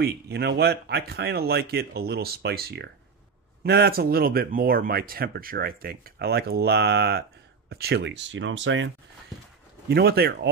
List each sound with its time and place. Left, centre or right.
0.0 s speech: right